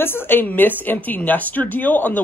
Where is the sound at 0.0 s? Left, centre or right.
Left.